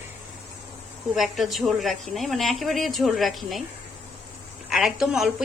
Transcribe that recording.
খুব একটা ঝোল রাখি নাই, মানে একেবারে ঝোল রাখি নাই, আর একদম অল্প।